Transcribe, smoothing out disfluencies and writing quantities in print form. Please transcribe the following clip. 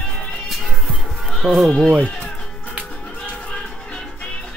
Oh boy.